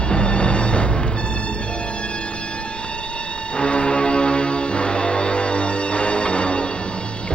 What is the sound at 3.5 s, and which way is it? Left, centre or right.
Music, left.